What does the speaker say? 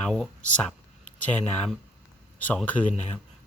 สับแช่น้ำ2 คืนนะครับ